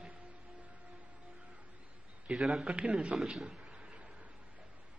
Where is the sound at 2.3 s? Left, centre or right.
Centre.